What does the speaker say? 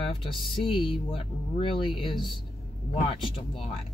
To see what really is watched a lot.